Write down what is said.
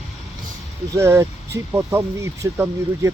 Że ci potomni i przytomni ludzie.